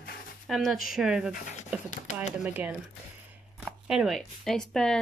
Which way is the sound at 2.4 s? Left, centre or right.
Centre.